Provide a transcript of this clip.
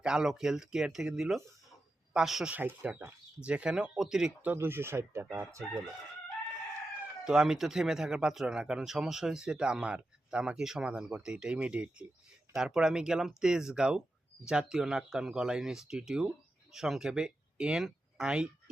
আলোক health care থেকে দিল 560 টাকা, যেখানে অতিরিক্ত 260 টাকা। আচ্ছা গেল। তো আমি তো থেমে থাকার পাত্র না, কারণ সমস্যা হয়েছে এটা আমার, তা আমাকেই সমাধান করতে এটা ইমিডিয়েটলি। তারপর আমি গেলাম তেজগাঁও জাতীয় নাক কান গলা ইনস্টিটিউট, সংক্ষেপে NIEHS।